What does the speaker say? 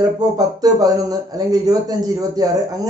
ചിലപ്പോൾ 10 11 അല്ലെങ്കിൽ 25 26 അങ്ങനെ.